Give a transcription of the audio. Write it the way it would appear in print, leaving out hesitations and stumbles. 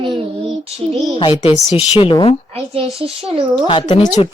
ఇచ్చిరి. అయితే శిష్యులు అయితే శిష్యులు అతని చుట్టూ.